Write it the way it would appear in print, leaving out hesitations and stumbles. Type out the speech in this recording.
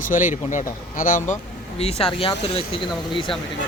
വീശുവല ഇരിപ്പുണ്ട് കേട്ടോ. അതാകുമ്പോൾ വീശ അറിയാത്തൊരു വ്യക്തിക്ക് നമുക്ക് വീശാൻ പറ്റും കേട്ടോ.